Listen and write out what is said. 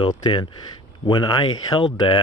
Built in. When I held that,